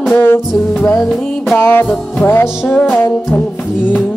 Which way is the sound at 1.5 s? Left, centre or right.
Left.